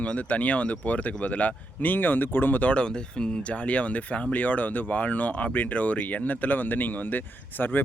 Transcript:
வந்து தனியாக வந்து போகிறதுக்கு பதிலாக நீங்கள் வந்து குடும்பத்தோடு வந்து ஜாலியாக வந்து ஃபேமிலியோடு வந்து வாழணும் அப்படின்ற ஒரு எண்ணத்தில் வந்து நீங்கள் வந்து சர்வே.